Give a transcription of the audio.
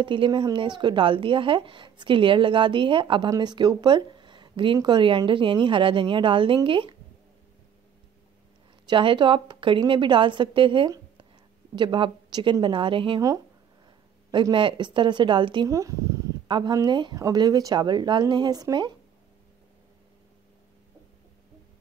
पतीले में हमने इसको डाल दिया है, इसकी लेयर लगा दी है। अब हम इसके ऊपर ग्रीन कोरिएंडर यानी हरा धनिया डाल देंगे। चाहे तो आप कड़ी में भी डाल सकते थे जब आप चिकन बना रहे हों, मैं इस तरह से डालती हूँ। अब हमने उबले हुए चावल डालने हैं इसमें।